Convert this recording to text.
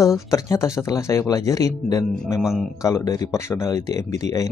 Ternyata setelah saya pelajarin, dan memang kalau dari personality MBTI.